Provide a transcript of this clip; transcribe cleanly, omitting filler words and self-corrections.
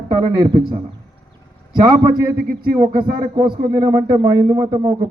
పట్టాలని నేర్పించాలి. చేప చేతికిచ్చి ఒక్కసారి కోసుకొని తినమంటే మా హిందూ మతం ఒక.